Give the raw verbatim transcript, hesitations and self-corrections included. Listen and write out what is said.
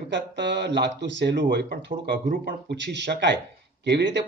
વખત લાગતું સહેલું હોય પણ થોડુંક અઘરું પણ પૂછી શકાય. કેવી રીતે?